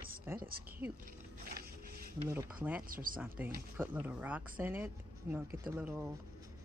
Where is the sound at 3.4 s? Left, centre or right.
Centre.